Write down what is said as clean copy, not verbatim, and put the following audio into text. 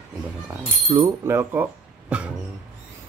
Obat apaan? Flu, Nelko. Oh.